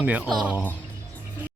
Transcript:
어.